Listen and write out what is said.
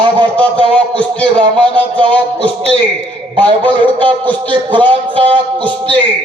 महाभारतात जावा कुस्ती, रामायणात जावा कुस्ती, बायबल हुडका कुस्ती, कुराण जावा कुस्ती.